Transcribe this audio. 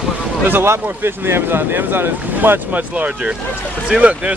There's a lot more fish in the Amazon. The Amazon is much, much larger. But see, look, there's